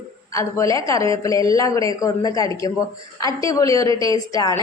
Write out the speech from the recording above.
അതുപോലെ കറിവേപ്പില എല്ലാം കൂടെയൊക്കെ ഒന്ന് കടിക്കുമ്പോൾ അടിപൊളി ഒരു ടേസ്റ്റാണ്.